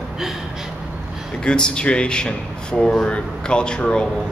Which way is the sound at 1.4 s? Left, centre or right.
Centre.